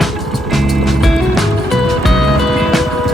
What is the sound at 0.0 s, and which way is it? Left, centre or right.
Music, centre.